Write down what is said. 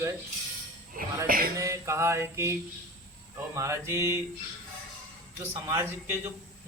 गए तो महाराज जी ने कहा है कि और महाराज जी जो समाज के जो।